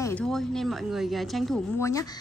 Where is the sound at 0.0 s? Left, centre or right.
Centre.